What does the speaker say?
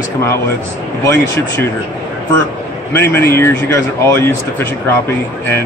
Come out with the Blankenship Shooter. For many, many years, you guys are all used to fishing crappie, and